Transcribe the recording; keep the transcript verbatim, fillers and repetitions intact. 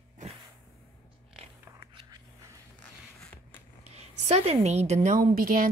Suddenly, the gnome began.